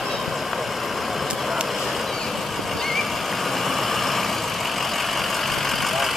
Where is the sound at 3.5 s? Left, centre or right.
Centre.